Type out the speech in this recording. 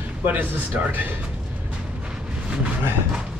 But it's a start.